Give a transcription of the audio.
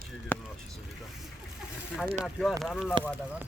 일어나셨습니다. 아니 나 비 와서 안 올라고 하다가.